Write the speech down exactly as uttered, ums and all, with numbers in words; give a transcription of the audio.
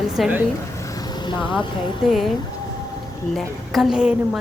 తెలుసండి, నాకైతే లెక్కలేని.